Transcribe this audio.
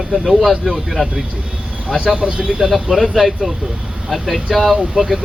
9 वाजले होते रात्रीचे. अशा प्रसंगी त्यांना परत जायचं होतं आणि त्यांच्या उपकेंद्र.